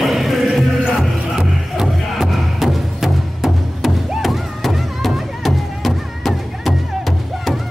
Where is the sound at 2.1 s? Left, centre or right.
Centre.